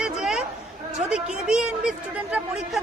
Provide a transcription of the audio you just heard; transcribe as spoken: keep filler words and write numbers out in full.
যে যদি কেবিএনবি স্টুডেন্টরা পরীক্ষা।